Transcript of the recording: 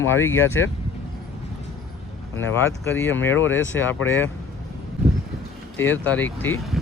આવી ગયા છે. અને વાત કરીએ, મેળો રહેશે આપણે 13 તારીખથી.